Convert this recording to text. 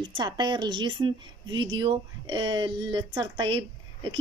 لتعطير الجسم، فيديو للترطيب.